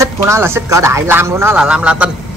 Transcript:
Xích của nó là xích cỡ đại, lam của nó là lam latin.